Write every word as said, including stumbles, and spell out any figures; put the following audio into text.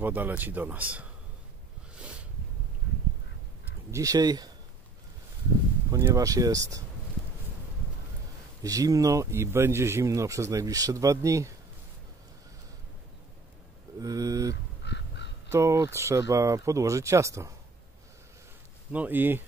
Woda leci do nas. Dzisiaj, ponieważ jest zimno i będzie zimno przez najbliższe dwa dni, to trzeba podłożyć ciasto. No i